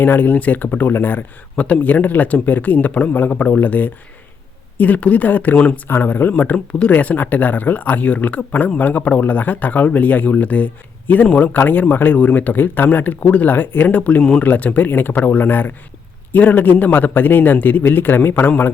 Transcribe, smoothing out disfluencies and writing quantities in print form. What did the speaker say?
பயனாளிகளில் சேர்க்கப்பட்டு உள்ளனர். மொத்தம் 2.5 லட்சம் பேருக்கு இந்த பணம் வழங்கப்பட உள்ளது. இதில் புதிதாக திருமணம் ஆனவர்கள் மற்றும் புது ரேஷன் அட்டைதாரர்கள் ஆகியோர்களுக்கு பணம் வழங்கப்பட உள்ளதாக தகவல் வெளியாகியுள்ளது. இதன் மூலம் கலைஞர் மகளிர் உரிமைத் தொகையில் தமிழ்நாட்டில் கூடுதலாக 2.3 லட்சம் பேர் இணைக்கப்பட உள்ளனர். இவர்களுக்கு இந்த மாதம் 15ஆம் தேதி வெள்ளிக்கிழமை பணம் வழங்க.